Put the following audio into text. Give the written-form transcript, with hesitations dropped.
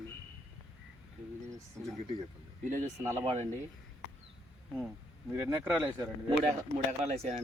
కొంచెం గట్టిగా చెప్పండి. విలేజ్ వస్తే నల్లబాడండి. మీరు ఎన్ని ఎకరాలు వేసారండి? 3 ఎకరాలు వేసానండి.